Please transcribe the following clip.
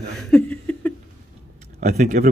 I think every.